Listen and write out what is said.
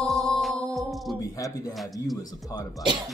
We'll be happy to have you as a part of our.